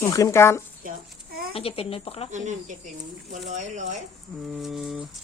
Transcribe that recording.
มันขึ้นก้าน เจ้า มันจะเป็นในปอกลัก อันนั้นจะเป็นบัวลอยลอย